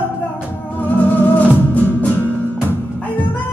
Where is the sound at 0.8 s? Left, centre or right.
Left.